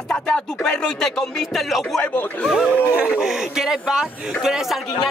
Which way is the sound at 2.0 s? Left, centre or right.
Left.